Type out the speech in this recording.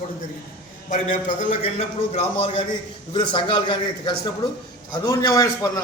జరిగింది. మరి మేము ప్రజల్లోకి వెళ్ళినప్పుడు గ్రామాలు కానీ వివిధ సంఘాలు కానీ కలిసినప్పుడు అనూన్యమైన స్పందన.